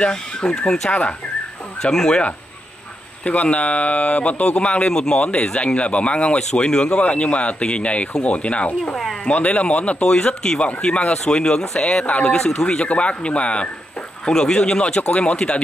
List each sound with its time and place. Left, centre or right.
0.0 s speech: left
1.8 s speech: centre
3.3 s speech: left
7.0 s speech: left
8.9 s speech: centre
9.2 s speech: left
10.0 s speech: centre
12.8 s speech: left
14.2 s speech: centre